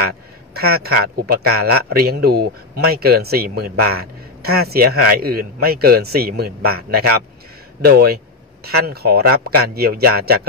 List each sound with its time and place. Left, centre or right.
0.6 s a man's voice: right